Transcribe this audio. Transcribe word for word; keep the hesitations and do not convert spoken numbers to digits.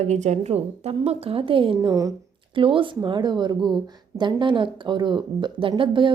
ಜನರು ತಮ್ಮ ಖಾತೆಯನ್ನು ಕ್ಲೋಸ್ ಮಾಡೋವರೆಗೂ ದಂಡನ ಅವರು ದಂಡದ ಭಯ.